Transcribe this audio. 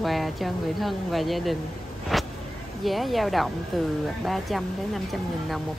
Quà cho người thân và gia đình. Giá dao động từ 300 đến 500 nghìn đồng một.